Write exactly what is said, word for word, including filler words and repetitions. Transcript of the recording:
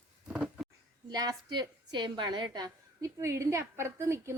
Last ചേമ്പാണ് കേട്ടോ. ഇപ്പൊ വീടിന്റെ അപ്പുറത്ത് നിൽക്കുന്ന.